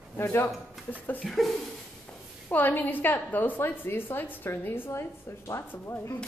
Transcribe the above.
No, don't. Just this. Well, I mean, he's got those lights, these lights, turn these lights. There's lots of lights.